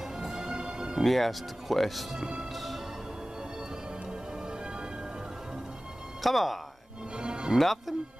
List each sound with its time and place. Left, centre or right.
0.2 s music: centre
1.0 s speech: centre
6.2 s speech: centre
7.2 s music: right
7.5 s speech: centre